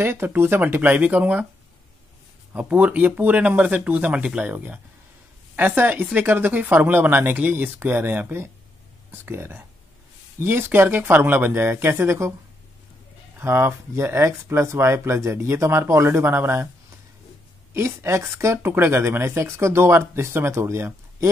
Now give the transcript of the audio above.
तो 2 से मल्टीप्लाई भी करूंगा और ये पूरे नंबर से 2 से मल्टीप्लाई हो गया। ऐसा इसलिए कर, देखो ये फार्मूला बनाने के लिए, ये स्क्वायर है, यहाँ पे स्क्वायर है, ये स्क्वायर का एक फार्मूला बन जाएगा। कैसे देखो, हाफ या x plus y plus z, ये तो हमारे पास ऑलरेडी बना बनाया। इस x का टुकड़े कर दिए मैंने, इस x को दो बार हिस्सों में तोड़ दिया।